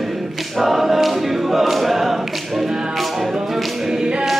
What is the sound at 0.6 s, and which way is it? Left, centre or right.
Choir, centre.